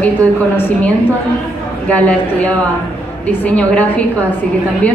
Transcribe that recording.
Poquito de conocimiento. Gala estudiaba diseño gráfico, así que también.